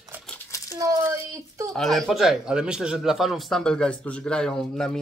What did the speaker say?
No i tutaj. Ale poczekaj, ale myślę, że dla fanów Stumble Guys, którzy grają na